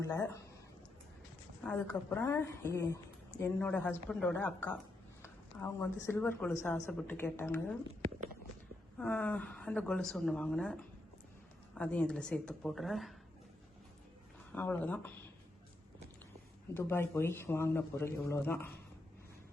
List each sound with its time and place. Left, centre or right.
0.0 s speech: centre
1.6 s a woman's voice: centre
9.0 s a woman's voice: centre
14.5 s a woman's voice: centre
16.7 s a woman's voice: centre